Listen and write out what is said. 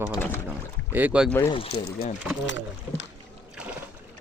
কপাল আছে। এই কয়েকবারই হয়েছে আর কি, কেন? হ্যাঁ।